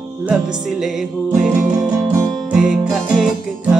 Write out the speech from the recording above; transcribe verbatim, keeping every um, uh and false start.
लब सिले हुए देखा एक।